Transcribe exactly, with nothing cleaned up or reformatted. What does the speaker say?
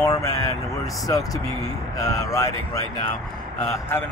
And we're stoked to be uh, riding right now. Uh, having